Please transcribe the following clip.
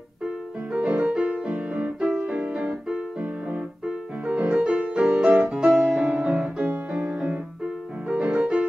(no speech)